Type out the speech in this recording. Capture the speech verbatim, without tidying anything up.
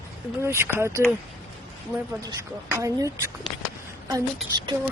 І буду чекати мою подружку Анюточку. Анюточку.